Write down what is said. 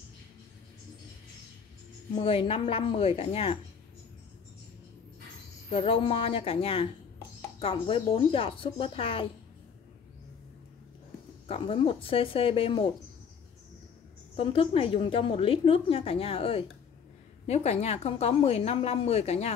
10 55 10 cả nhà. Growmore nha cả nhà. Cộng với 4 giọt Super Thai, cộng với 1 CCB1. Công thức này dùng cho 1 lít nước nha cả nhà ơi. Nếu cả nhà không có 10 55 10 cả nhà.